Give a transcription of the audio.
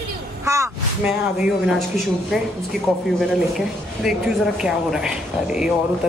हाँ मैं आ गई हूँ अविनाश की शूट पे, उसकी कॉफ़ी वगैरह लेके। देखती हूँ ज़रा क्या हो रहा है। अरे और उतर।